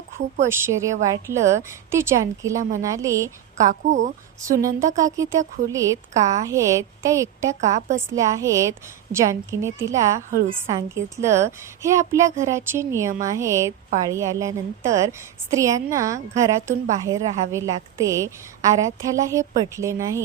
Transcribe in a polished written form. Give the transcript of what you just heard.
खूप आश्चर्य वाटलं. ती जानकीला म्हणाली, काकू, सुनंदा काकी त्या खोलीत का आहेत? त्या एकट्या का बसल्या आहेत? जानकीने तिला हळूच सांगितलं, हे आपल्या घराचे नियम आहेत. पाळी आल्यानंतर स्त्रियांना घरातून बाहेर राहावे लागते. आराध्याला हे पटले नाही.